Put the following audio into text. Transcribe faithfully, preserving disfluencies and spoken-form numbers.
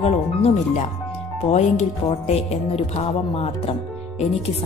ഒന്നുമില്ല. പോയെങ്കിൽ പോട്ടെ എന്നൊരു ഭാവം മാത്രം. എനിക്ക്.